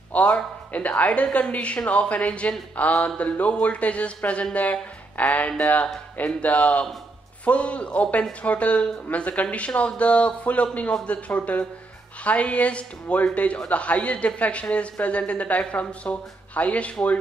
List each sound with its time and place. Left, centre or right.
0.1 s speech: left